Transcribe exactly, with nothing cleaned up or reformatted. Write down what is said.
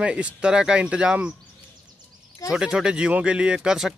में इस तरह का इंतजाम छोटे छोटे जीवों के लिए कर सकते।